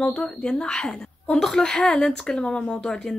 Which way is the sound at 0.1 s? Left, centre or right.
Centre.